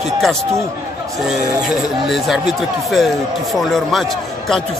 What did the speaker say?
Qui casse tout, c'est les arbitres qui font leur match. Quand tu